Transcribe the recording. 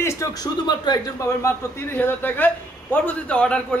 Stock শুধুমাত্র একজন পাবেন মাত্র 30,000 টাকায়। পরবর্তীতে অর্ডার করলে।